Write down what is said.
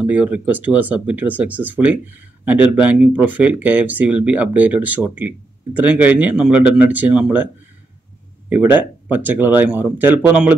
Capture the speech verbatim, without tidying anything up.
Your request was submitted successfully and your banking profile K F C will be updated shortly. ഇത്രയും കഴിഞ്ഞ് നമ്മൾ done അടിച്ച് കഴിഞ്ഞാൽ നമ്മളെ ഇവിടെ പച്ച കളറായി മാറും. ചിലപ്പോൾ നമ്മൾ.